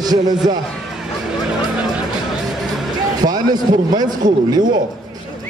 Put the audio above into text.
Железа. Това е неспортсменско, Лило.